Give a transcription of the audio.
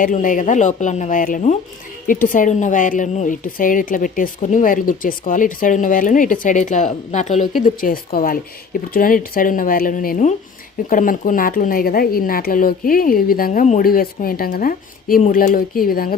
వైర్లు ఉన్నాయి కదా, లోపల ఉన్న వైర్లను ఇటు సైడ్ ఉన్న వైర్లను ఇటు సైడ్ ఇట్లా పెట్టేసుకొని వైర్లు దుర్చేసుకోవాలి. ఇటు సైడ్ ఉన్న వైర్లను ఇటు సైడ్ ఇట్లా నాట్లలోకి దుర్చేసుకోవాలి. ఇప్పుడు చూడండి, ఇటు సైడ్ ఉన్న వైర్లను నేను ఇక్కడ మనకు నాట్లు ఉన్నాయి కదా, ఈ నాట్లలోకి ఈ విధంగా ముడి వేసుకుని ఉంటాం కదా, ఈ ముడులలోకి ఈ విధంగా.